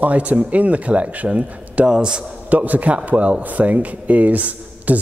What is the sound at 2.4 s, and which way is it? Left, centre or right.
A man's voice, right.